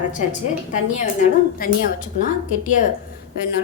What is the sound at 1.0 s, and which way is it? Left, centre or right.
A woman's voice, left.